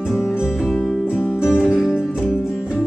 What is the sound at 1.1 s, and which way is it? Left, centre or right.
Music, left.